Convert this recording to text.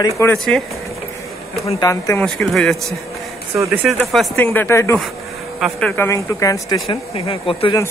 গাড়ি করেছি, এখন টানতে মুশকিল হয়ে যাচ্ছে। So this is the first thing that I do after coming to Cantt station. এখানে কতজন।